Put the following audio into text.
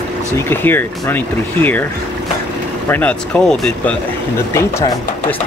So you can hear it running through here. Right now it's cold, but in the daytime, this